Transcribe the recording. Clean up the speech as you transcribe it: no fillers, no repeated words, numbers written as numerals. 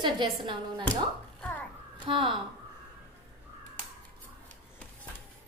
Disturb చేస్తున్నావు నువ్వు నన్ను.